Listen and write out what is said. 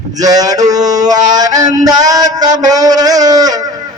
जणू आनंदाचा मोर.